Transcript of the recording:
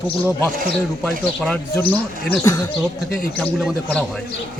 ওগুলো বাস্তবে রূপায়িত করার জন্য এনএসএসের তরফ থেকে এই ক্যাম্পগুলো আমাদের করা হয়।